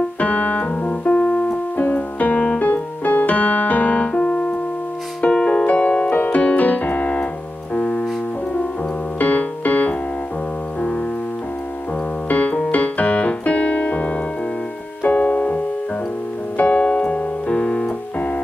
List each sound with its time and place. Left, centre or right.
0.2 s keyboard: left
0.8 s keyboard: left
1.8 s piano: left
2.6 s music: left
4.1 s keyboard: centre
5.3 s piano: left
9.2 s piano: left
12.3 s piano: left
12.7 s keyboard: left
15.0 s music: left
16.5 s piano: left